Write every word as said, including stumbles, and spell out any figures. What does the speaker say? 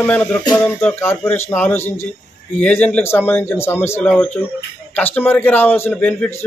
దృక్పథంతో కార్పొరేషన్ ఆలోచించి ఈ ఏజెంట్లకు సంబంధించిన సమస్యలు అవ్వచ్చు, కస్టమర్కి రావాల్సిన బెనిఫిట్స్.